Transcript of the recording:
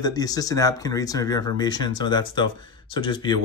That the assistant app can read some of your information, some of that stuff. So just be aware.